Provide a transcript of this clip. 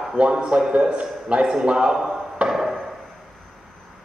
Once like this, nice and loud.